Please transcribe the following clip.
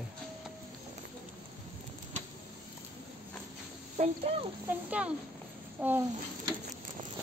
Kencang, kencang. Oh.